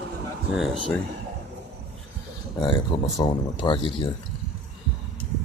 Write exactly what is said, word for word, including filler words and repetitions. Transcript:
Yeah, see? I gotta put my phone in my pocket here.